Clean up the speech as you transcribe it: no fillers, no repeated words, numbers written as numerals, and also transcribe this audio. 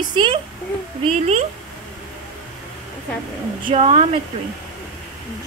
See? Really? It's not really. Geometry.